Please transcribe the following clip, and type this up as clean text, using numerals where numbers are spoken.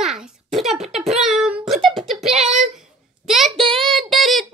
Guys.